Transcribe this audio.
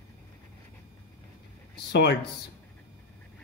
Salts.